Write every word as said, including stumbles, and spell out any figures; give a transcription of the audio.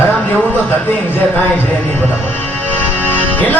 ધર્મ જેવું તો ધતિંગ છે, કાંઈ છે નહીં બરાબર. એટલે.